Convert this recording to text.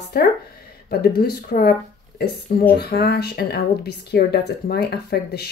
But the blue scrub is more harsh and I would be scared that it might affect the